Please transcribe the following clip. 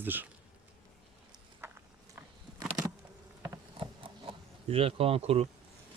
Güzel kovan kuru.